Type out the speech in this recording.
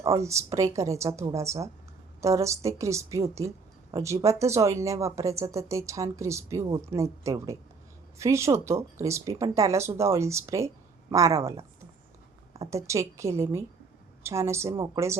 Oil spray करायचा थोडासा, तरच ते क्रिस्पी होतील. अजिबातच ऑइल नाही वापरायचं तर ते छान क्रिस्पी होत नाहीत तेवढे. फिश होतो क्रिस्पी, पण त्यालासुद्धा ऑइल स्प्रे मारावा लागतो. आता चेक केले मी, छान असे मोकळे.